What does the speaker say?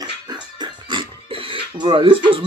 Bro, this was.